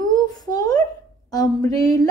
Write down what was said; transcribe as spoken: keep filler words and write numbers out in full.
U for umbrella.